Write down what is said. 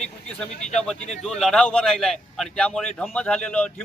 कृती समितीच्या वतीने जो लढा उभा राहिला आहे आणि त्यामुळे ढम्म झालेलं.